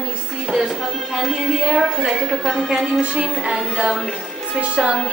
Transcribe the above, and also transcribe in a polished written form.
You see there's cotton candy in the air because I took a cotton candy machine and switched on.